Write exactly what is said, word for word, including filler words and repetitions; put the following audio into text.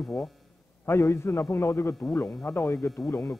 佛，他有一次呢碰到这个毒龙，他到一个毒龙的。